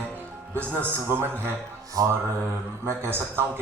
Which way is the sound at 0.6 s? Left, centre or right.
Left.